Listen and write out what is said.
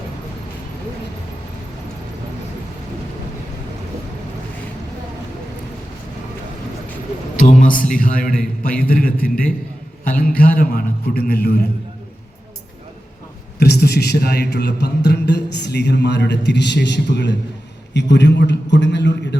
Thomas ശ്ലീഹായുടെ പൈതൃകത്തിന്റെ അലങ്കാരമാണ് കൊടുങ്ങല്ലൂർ. ക്രിസ്തു ശിഷ്യരായിട്ടുള്ള 12 സ്ലീഹന്മാരുടെ തിരുശേഷിപ്പുകൾ ഈ കൊടുങ്ങല്ലൂർ.